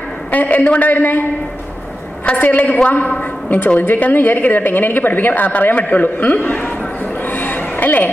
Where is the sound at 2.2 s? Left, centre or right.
Left.